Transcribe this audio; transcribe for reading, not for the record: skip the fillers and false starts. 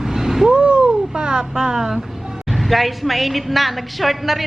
Woo! Papa! Guys, mainit na. Nag-short na rin.